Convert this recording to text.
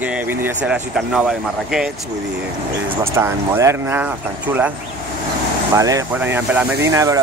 Que vindria a ser la ciutat nova de Marrakech, vull dir, és bastant moderna, bastant xula. Vale? Després anirem per la Medina a veure.